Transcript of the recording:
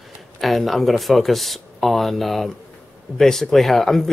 And I'm going to focus on basically how I'm